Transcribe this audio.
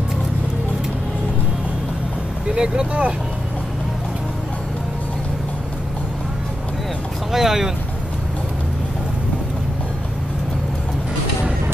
Pinegro to ah. Eh, saan kaya yun?